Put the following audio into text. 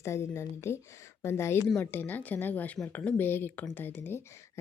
ಇದ್ದೀನಿ ನಾನಿಲ್ಲಿ ಒಂದು 5 ಮೊಟ್ಟೆನ ಚೆನ್ನಾಗಿ ವಾಶ್ ಮಾಡ್ಕೊಂಡು ಬೇಗ ಇಟ್ಕೊತಾ ಇದ್ದೀನಿ.